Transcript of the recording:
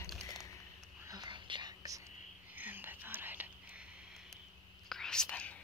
Railroad tracks, and I thought I'd cross them.